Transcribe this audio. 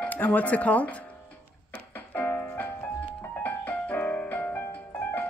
And what's it called?